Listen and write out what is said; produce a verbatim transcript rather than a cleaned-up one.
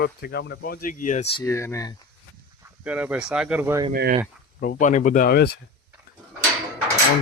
ગામડે પહોંચી ગયા છીએ અને અત્યારે ભાઈ સાગરભાઈ ને પપ્પાને બધા આવે છે.